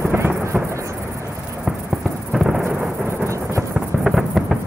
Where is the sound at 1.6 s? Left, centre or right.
Centre.